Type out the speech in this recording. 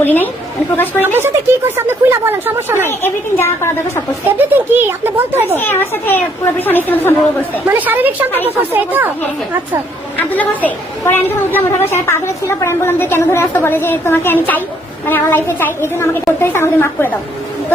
বলি নাই, মানে প্রকাশ করি। আপনার সাথে কি করছে আপনি খুইলা বলেন, সমস্যা নাই। এভরিথিং যা করা দরকার সব করছে। এভরিথিং কি আপনি বলতে হবে? সে আমার সাথে পুরোপুরি স্বামী স্ত্রীর মতো সম্পর্ক করছে। মানে শারীরিক সম্পর্ক করছে, এই তো? হ্যাঁ। আচ্ছা। আব্দুল্লাহ করছে। পরে আমি যখন উঠলাম, ওঠার পর সে পা ধরে ছিল। পরে আমি বললাম যে কেন ধরে আসতো? বলে যে তোমাকে আমি চাই, মানে আমার লাইফে চাই, এই জন্য আমাকে করতে হয়েছে, আমাকে মাফ করে দাও। তো।